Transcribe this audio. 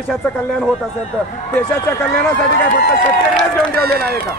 देशाचं कल्याण होत असेल तर देशाच्या कल्याणासाठी काय फक्त शेतकऱ्यांनाच घेऊन ठेवलेलं आहे का?